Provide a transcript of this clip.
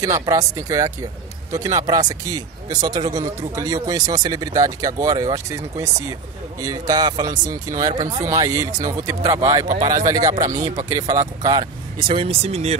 Aqui na praça, tem que olhar aqui, ó. Tô aqui na praça aqui, o pessoal tá jogando truco ali. Eu conheci uma celebridade aqui agora, eu acho que vocês não conheciam. E ele tá falando assim que não era pra me filmar ele, que senão eu vou ter trabalho, o paparazzi vai ligar pra mim, pra querer falar com o cara. Esse é o MC Mineiro.